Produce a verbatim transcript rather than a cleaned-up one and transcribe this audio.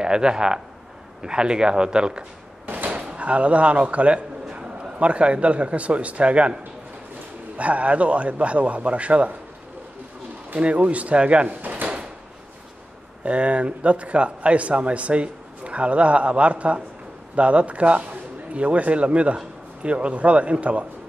Hay-adaha maxalliga ah oo dalka. Xaaladahan oo kale marka ay dalka ka soo istaagaan, waxaa caado u ahayd baxda waxbarashada inay u istaagaan dadka ay saamaysay xaaladaha abaarta, daadadka iyo wixii lamid ah iyo cudurrada intaba.